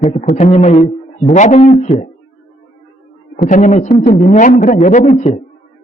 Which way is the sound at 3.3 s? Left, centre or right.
Left.